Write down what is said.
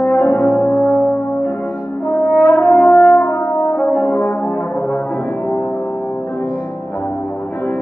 (no speech)